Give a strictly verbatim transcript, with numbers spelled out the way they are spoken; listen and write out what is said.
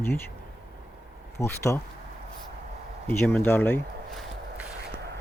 Pusto. Idziemy dalej.